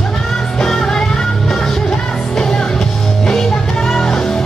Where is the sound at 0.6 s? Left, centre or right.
Centre.